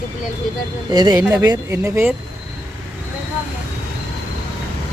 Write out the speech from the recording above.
பிள்ளைகளுக்கு இவர். எது, என்ன பேர், என்ன பேர்?